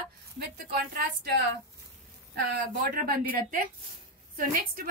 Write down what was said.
With contrast border ಬಂದಿರತ್ತೆ. So next.